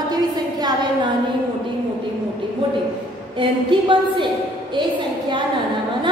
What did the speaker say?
કેવી સંખ્યા આવે? નાની, મોટી, મોટી, મોટી, મોટી. એનથી બનશે એ સંખ્યા નાનામાં.